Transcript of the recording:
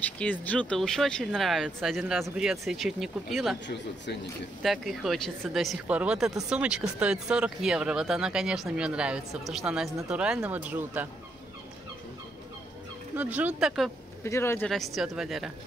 Из джута уж очень нравится. Один раз в Греции чуть не купила. А что за ценники? Так и хочется до сих пор. Вот эта сумочка стоит 40 евро. Вот она, конечно, мне нравится, потому что она из натурального джута. Ну, джут такой в природе растет, Валера.